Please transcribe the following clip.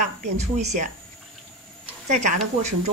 变粗一些。在炸的过程中。